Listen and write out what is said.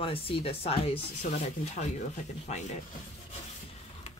Want to see the size so that I can tell you if I can find it.